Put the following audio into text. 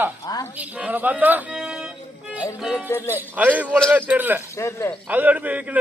உங்களை பார்த்தா ஐயர் மாதிரியே தெரியல. ஐயர் போலவே தெரியல. தெரியல. அது அடுப்பு.